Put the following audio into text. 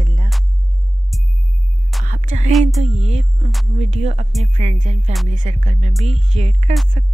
आप चाहें तो ये वीडियो अपने friends and family circle में भी शेयर कर सकते।